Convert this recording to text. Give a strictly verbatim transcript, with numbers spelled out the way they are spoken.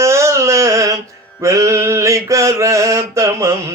வெள்ளி கரத்தமம்.